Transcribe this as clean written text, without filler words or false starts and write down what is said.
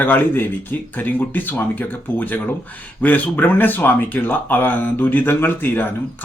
ഭദ്രകാളി ദേവിക്ക്, കരിങ്കുട്ടി സ്വാമിക്കൊക്കെ പൂജകളും സുബ്രഹ്മണ്യ സ്വാമിക്കുള്ള ദുരിതങ്ങൾ തീരാനും.